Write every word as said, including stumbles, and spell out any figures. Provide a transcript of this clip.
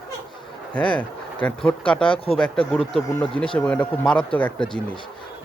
হ্যাঁ, কারণ ঠোঁট কাটা খুব একটা গুরুত্বপূর্ণ জিনিস এবং এটা খুব মারাত্মক একটা জিনিস।